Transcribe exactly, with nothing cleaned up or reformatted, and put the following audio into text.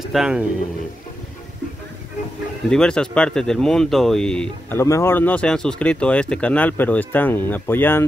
Están en diversas partes del mundo y a lo mejor no se han suscrito a este canal, pero están apoyando.